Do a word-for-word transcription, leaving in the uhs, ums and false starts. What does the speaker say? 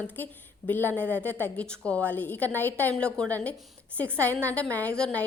మంత్కి బిల్ అనేది అయితే తగ్గించుకోవాలి. ఇక నైట్ టైంలో కూడా అండి, సిక్స్ అయిందంటే మ్యాక్సిమం నైట్.